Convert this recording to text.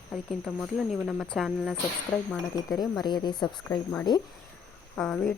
ಅದಕ್ಕಿಂತ ಮೊದಲು ನೀವು ನಮ್ಮ ಚಾನಲ್ನ ಸಬ್ಸ್ಕ್ರೈಬ್ ಮಾಡದಿದ್ದರೆ ಮರೆಯದೆ ಸಬ್ಸ್ಕ್ರೈಬ್ ಮಾಡಿ.